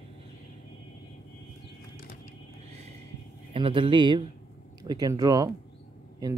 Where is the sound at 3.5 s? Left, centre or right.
Right.